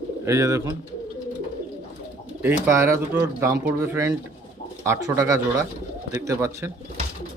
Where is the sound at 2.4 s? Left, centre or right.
Centre.